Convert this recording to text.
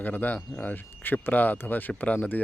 ನಗರದ ಕ್ಷಿಪ್ರಾ ಅಥವಾ ಶಿಪ್ರಾ ನದಿಯ.